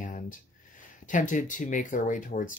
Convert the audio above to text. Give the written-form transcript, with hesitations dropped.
And attempted to make their way towards